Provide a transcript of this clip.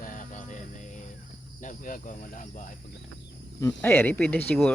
Kaya may nagagawa mo lang ang bahay pag Ay, ari, pwede siguro.